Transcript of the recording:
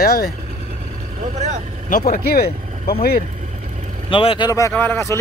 Allá, ve. ¿No por allá? No, por aquí, ve. Vamos a ir. No vaya que lo vaya a acabar la gasolina.